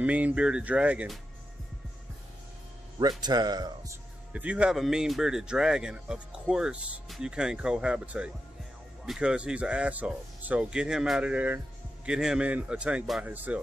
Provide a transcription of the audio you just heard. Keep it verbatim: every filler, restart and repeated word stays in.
Mean bearded dragon reptiles. If you have a mean bearded dragon, of course you can't cohabitate because he's an asshole. So get him out of there. Get him in a tank by himself.